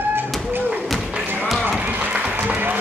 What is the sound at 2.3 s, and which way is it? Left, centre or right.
Applause, right.